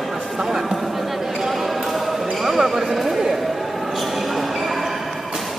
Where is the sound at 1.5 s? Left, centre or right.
Centre.